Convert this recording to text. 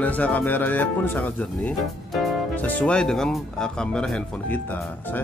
Lensa kameranya pun sangat jernih, sesuai dengan kamera handphone kita. Saya